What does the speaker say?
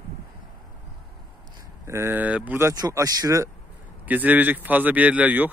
Burada çok aşırı gezilebilecek fazla bir yerler yok.